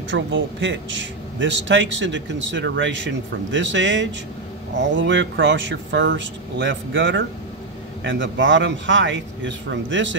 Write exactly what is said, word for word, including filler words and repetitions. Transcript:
Interval pitch. This takes into consideration from this edge all the way across your first left gutter, and the bottom height is from this